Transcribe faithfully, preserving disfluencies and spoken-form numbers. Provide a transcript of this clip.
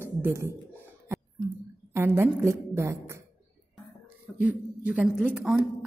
Daily and then click back. You, you can click on.